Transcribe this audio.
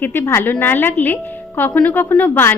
খেতে ভালো না লাগলে কখনো কখনো।